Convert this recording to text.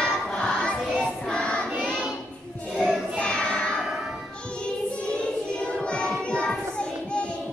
Claus is coming to town. He sees you when you're sleeping.